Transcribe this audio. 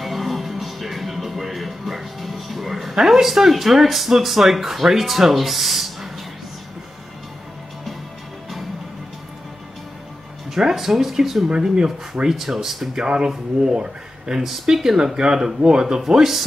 Who can stand in the way of Drax the Destroyer? I always thought Drax looks like Kratos. Drax always keeps reminding me of Kratos, the god of war. And speaking of God of War, the voice